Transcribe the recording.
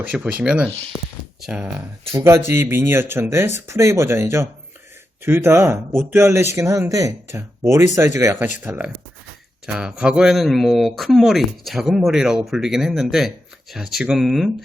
역시 보시면은 자, 두 가지 미니어처인데 스프레이 버전이죠. 둘 다 오뚜알렛이긴 하는데 자, 머리 사이즈가 약간씩 달라요. 자, 과거에는 뭐 큰 머리, 작은 머리라고 불리긴 했는데 자, 지금